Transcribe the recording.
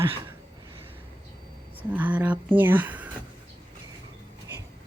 Sa harap niya.